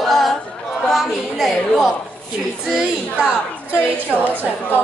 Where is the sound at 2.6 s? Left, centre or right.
Centre.